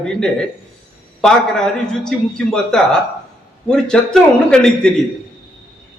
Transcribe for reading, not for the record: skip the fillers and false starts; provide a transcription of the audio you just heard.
அப்படின்னு பாக்குறாரு. சுத்தி முத்தியும் பார்த்தா ஒரு சத்திரம் ஒண்ணு கண்ணுக்கு தெரியுது.